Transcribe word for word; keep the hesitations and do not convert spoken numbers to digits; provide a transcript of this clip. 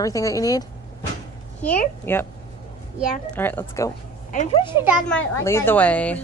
Everything that you need? Here? Yep. Yeah. All right, let's go. I'm pretty sure Dad might like that. Lead the way.